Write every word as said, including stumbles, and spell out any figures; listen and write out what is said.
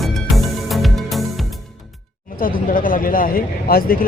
चा धुमधडाका लागलेला आहे. आज देखील.